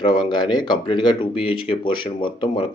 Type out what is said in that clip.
అవ్వగానే కంప్లీట్గా 2 BHK portion మొత్తం మనకు.